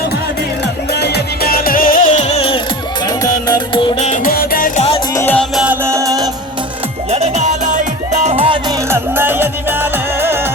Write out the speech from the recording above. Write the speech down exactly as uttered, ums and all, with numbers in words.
ಹಾದಿ ನನ್ನ ಎದಿ ಮ್ಯಾಲ, ಗಂಡನ ಕೂಡ ಹೋಗ ಗಾದಿಯ ಮ್ಯಾಲ. ಎಡಗಾಲ ಇಟ್ಟ ಹಾದಿ ನನ್ನ ಎದಿ ಮ್ಯಾಲ.